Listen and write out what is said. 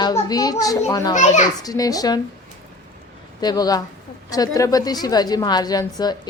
Reach on our destination. ते बघा, छत्रपती शिवाजी महाराजांचं.